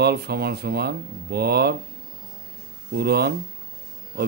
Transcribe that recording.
সমান সমান ভর পূরণ।